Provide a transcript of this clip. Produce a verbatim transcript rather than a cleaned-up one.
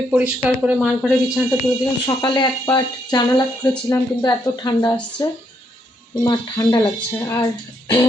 পরিষ্কার করে মার ঘরে বিছানাটা তুলে দিলাম। সকালে এক পাট জানালা খুলেছিলাম, কিন্তু এত ঠান্ডা আসছে, মার ঠান্ডা লাগছে। আর।